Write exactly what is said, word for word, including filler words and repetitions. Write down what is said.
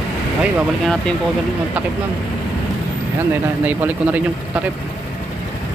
Okay, babalik na natin yung cover ng takip nun. Ayan, na naibalik ko na rin yung takip.